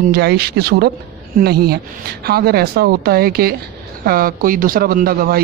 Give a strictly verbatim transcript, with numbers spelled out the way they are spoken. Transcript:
गुंजाइश की सूरत नहीं है। हाँ, अगर ऐसा होता है कि कोई दूसरा बंदा गवाही।